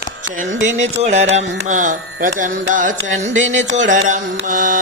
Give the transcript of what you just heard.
చండిని చూడరమ్మ ప్రచండ చండిని చూడరమ్మ.